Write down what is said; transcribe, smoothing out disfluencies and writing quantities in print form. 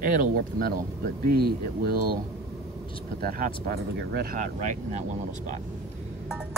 A, it'll warp the metal, but B, it will just put that hot spot. It'll get red hot right in that one little spot.